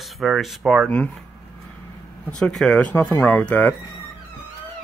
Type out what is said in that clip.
Very Spartan. That's okay. There's nothing wrong with that.